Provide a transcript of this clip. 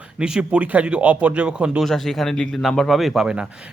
নিশ্চয়ই পরীক্ষায় যদি অপর্যবেক্ষণ দোষ আসে এখানে লিখলে নাম্বার পাবে? পাবে না।